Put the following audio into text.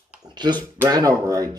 Just ran over. I